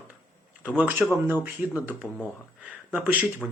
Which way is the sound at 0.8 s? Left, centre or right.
Right.